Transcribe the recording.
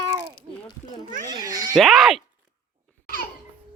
ఏయ్!